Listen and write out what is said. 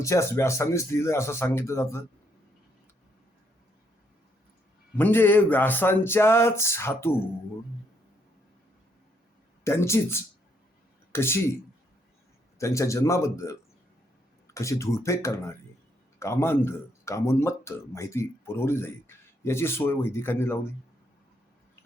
त्यांच्याच व्यासांनीच लिहिलं असं सांगितलं जातं. म्हणजे व्यासांच्याच हातून त्यांचीच कशी त्यांच्या जन्माबद्दल कशी धुळफेक करणारी कामांध कामोन्मत्त माहिती पुरवली जाईल याची सोय वैदिकांनी लावली.